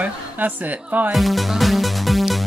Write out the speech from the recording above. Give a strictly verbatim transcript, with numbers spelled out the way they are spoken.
That's it. Bye. Bye.